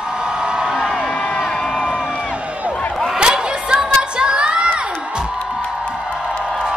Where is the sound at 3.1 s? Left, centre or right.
Right.